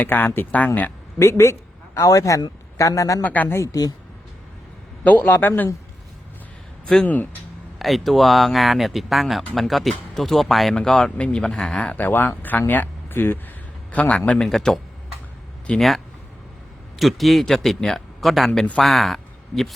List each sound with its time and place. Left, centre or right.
0.0 s a man's voice: left
1.2 s speech: left
2.0 s a man's voice: left
3.2 s speech: left
3.5 s a woman's voice: left
5.0 s a man's voice: left
6.8 s speech: centre
7.8 s speech: centre
10.8 s speech: centre; by 13.4 s left
13.9 s a man's voice: left
14.4 s speech: centre
15.7 s speech: centre
17.0 s a man's voice: centre